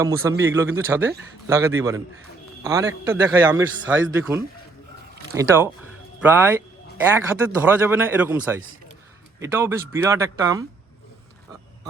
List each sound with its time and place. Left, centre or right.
0.0 s speech: centre